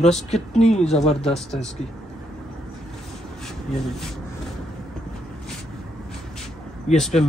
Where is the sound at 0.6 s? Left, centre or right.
Left.